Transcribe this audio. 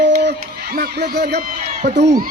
หนักเหลือเกินครับ ประตู